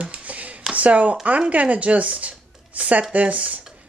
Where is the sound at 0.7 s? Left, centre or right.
Right.